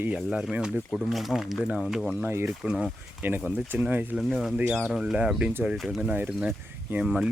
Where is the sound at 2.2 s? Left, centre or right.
Right.